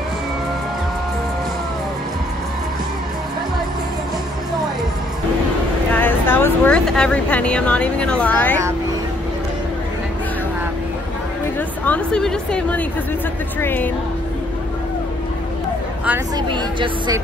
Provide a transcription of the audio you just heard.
Guys, that was worth every penny. I'm not even going to lie. So happy. I'm so happy. We just saved money because we took the train. Honestly, we just saved